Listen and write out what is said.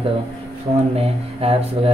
Phone में apps वगैरह।